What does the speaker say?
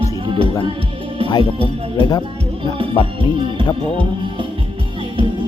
สีได้ดูกันไปกับผมเลยครับณบัดนี้ครับผม